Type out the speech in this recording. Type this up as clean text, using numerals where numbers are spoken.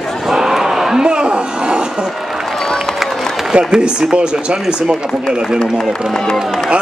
Ma! Kad nisi, Bože, ča nisi mogao pogledat jedno malo prema dolje.